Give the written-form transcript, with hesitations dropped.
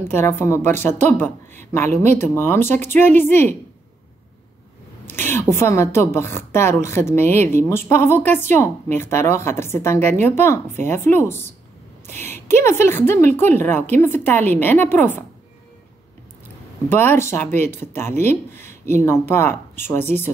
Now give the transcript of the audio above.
ترى فما برشا طبة معلوماتهم ماهمش actualisées، وفما طب اختاروا الخدمة هذه مش par vocation، mais اختاروها خاطر c'est un gagne-pain وفيها فلوس. كيما في الخدم الكل راهو، كيما في التعليم. أنا prof، برشا عباد في التعليم ils n'ont pas choisi ce.